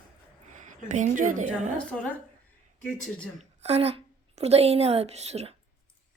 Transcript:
Bence de ya. Canlar, sonra geçireceğim. Anam, burada iğne var bir sürü.